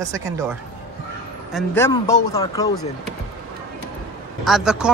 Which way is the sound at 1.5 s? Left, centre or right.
Centre.